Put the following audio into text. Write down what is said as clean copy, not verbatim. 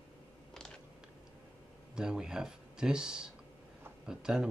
Then we have this, but then